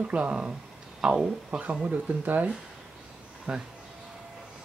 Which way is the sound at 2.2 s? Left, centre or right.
Right.